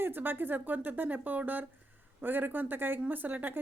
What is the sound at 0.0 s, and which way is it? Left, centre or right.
Speech, right.